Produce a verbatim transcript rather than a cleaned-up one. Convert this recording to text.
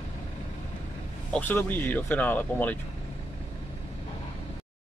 A už se to blíží do finále pomaličku.